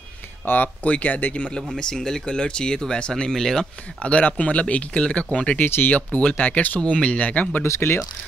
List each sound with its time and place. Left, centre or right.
0.5 s speech: left
1.6 s speech: centre
4.0 s speech: left
5.7 s speech: left
5.9 s speech: left